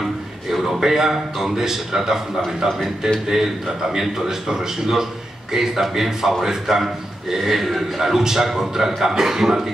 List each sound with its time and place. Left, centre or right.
0.0 s a man's voice: centre